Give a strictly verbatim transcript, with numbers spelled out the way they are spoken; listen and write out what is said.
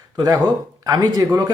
তো দেখো, আমি যেগুলোকে